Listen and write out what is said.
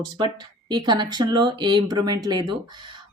But ఈ కనెక్షన్లో ఏ improvement లేదు.